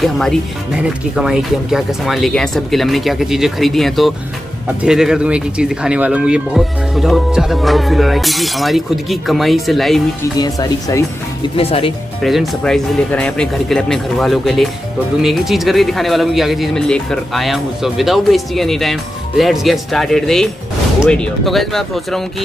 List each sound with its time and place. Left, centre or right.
0.0 s speech: centre
10.4 s speech: centre
12.2 s speech: centre